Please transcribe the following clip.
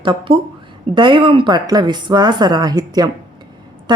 తప్పు దైవం పట్ల విశ్వాసరాహిత్యం.